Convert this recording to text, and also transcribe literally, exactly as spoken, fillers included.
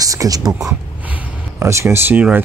Sketchbook. As you can see right.